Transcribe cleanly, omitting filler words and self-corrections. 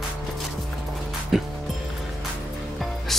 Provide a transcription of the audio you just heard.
うん。